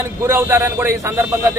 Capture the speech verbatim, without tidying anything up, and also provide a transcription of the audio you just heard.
గురవుతారని కూడా ఈ సందర్భంగా.